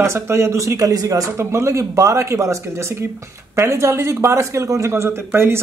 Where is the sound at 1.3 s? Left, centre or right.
Right.